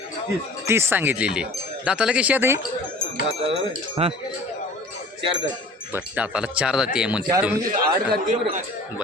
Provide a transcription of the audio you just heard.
30 सांगितलेली. दाताला कशी आहे? हां. चार दात. बरं, दाताला चार दाती आहे म्हणते तुम्ही. चार म्हणजे आठ दाती बरं.